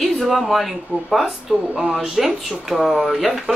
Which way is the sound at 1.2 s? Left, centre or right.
Centre.